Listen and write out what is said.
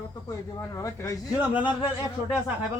তো কই যে মানে বাবা খাইছি। দিলাম না, 100 টাকা চা খাইবার।